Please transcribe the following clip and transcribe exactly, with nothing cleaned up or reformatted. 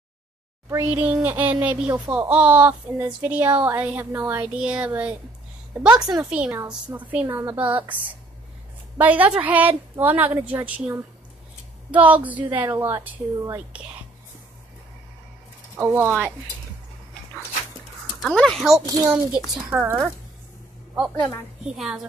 Breeding, and maybe he'll fall off in this video. I have no idea, but the bucks and the females, not the female and the bucks. Buddy, that's her head. Well, I'm not gonna judge him. Dogs do that a lot too, like, a lot. I'm gonna help him get to her. Oh, never mind. He has her.